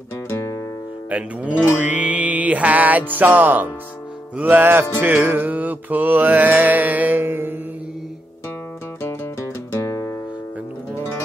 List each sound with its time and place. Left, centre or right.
0.3 s music: left
1.1 s speech: centre
1.8 s music: centre
3.2 s speech: right
5.0 s mantra: right
9.8 s music: left